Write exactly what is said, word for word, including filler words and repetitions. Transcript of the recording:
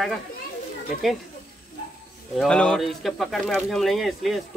लेकिन और इसके पकड़ में अभी हम नहीं है, इसलिए इसको।